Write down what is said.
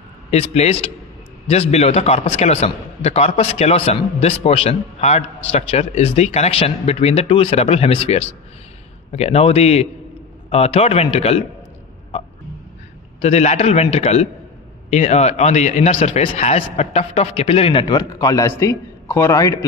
Is placed just below the corpus callosum. The corpus callosum, this portion, hard structure, is the connection between the two cerebral hemispheres. Okay, now the third ventricle, so the lateral ventricle on the inner surface has a tuft of capillary network called as the choroid.